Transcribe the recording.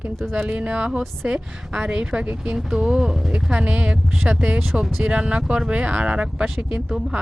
কিন্তু জ্বালিয়ে নেওয়া হচ্ছে। আর এই ফাঁকে কিন্তু এখানে একসাথে সবজি রান্না করবে, আর আরেক পাশে কিন্তু।